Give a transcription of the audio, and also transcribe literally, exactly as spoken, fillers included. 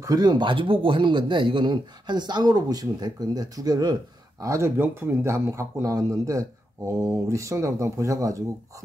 그림을 마주보고 하는 건데 이거는 한 쌍으로 보시면 될 건데 두 개를 아주 명품인데 한번 갖고 나왔는데 어, 우리 시청자분들 한번 보셔가지고 큰.